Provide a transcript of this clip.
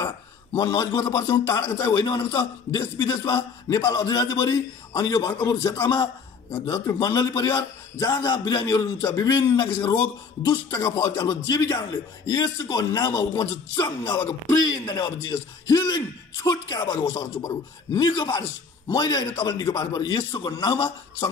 म नजिक मात्र पर्छु, टाढाको चाहिँ होइन भनेको छ। देश विदेशमा, नेपाल अधिराज्यभरि अनि यो भक्तपुर क्षेत्रमा जति मण्डली परिवार जहाँ जहाँ बिरामीहरू हुनुहुन्छ, विभिन्न किसिमका रोग दुष्टका फल जीविकाहरूले येशूको नाममा हुकुम चङ्गा भएको free in the name of Jesus, healing छुटकारा भएको होस्। प्रभु निको पार्नुहोस्, मैले होइन तपाईँले निको पार्नु पर्यो येशूको नाममा।